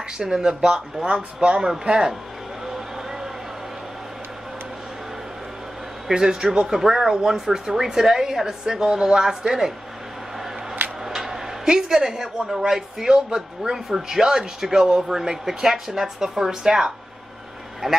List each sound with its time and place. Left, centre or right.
0.2 s speech: centre
1.0 s speech: right
1.9 s speech: centre
2.6 s a sound: centre
6.0 s speech: centre
6.7 s speech: centre
11.1 s speech: centre